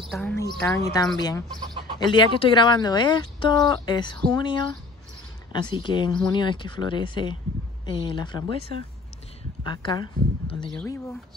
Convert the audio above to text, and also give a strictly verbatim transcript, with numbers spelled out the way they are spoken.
Tan y tan y tan bien. El día que estoy grabando esto es junio, así que en junio es que florece eh, la frambuesa acá donde yo vivo.